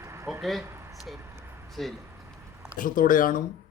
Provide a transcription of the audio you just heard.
Okay, ശരി. സന്തോഷത്തോടെയാണ്.